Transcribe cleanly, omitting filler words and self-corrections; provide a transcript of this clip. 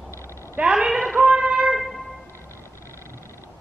Down into the corner.